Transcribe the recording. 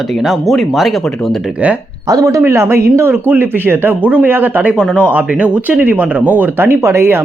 பார்த்தீங்கன்னா மூடி மறைக்கப்பட்டுட்டு வந்துட்டு இருக்கு. அது மட்டும் இல்லாமல் இந்த ஒரு கூல்லிப் விஷயத்தை முழுமையாக தடை பண்ணணும் அப்படின்னு உச்சநீதிமன்றமும் ஒரு தனிப்படையை